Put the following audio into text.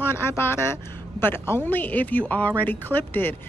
On Ibotta, but only if you already clipped it.